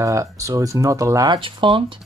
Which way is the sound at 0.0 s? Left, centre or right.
Right.